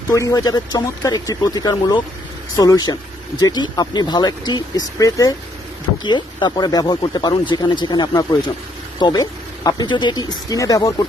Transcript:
তৈরি হয়ে যাবে চমৎকার একটি প্রতিকারমূলক সলিউশন, যেটি আপনি ভালো একটি স্প্রেতে ঢুকিয়ে তারপরে ব্যবহার করতে পারুন যেখানে যেখানে আপনার প্রয়োজন। তবে আপনি যদি এটি স্কিনে ব্যবহার করতে